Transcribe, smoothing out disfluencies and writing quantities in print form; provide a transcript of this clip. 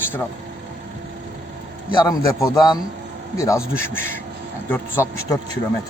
Çalıştıralım. Yarım depodan biraz düşmüş. Yani 464 kilometre.